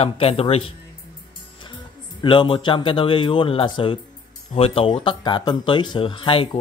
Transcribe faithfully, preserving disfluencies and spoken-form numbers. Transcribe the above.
Century. L một trăm Century Gold là sự hội tụ tất cả tinh túy sự hay của.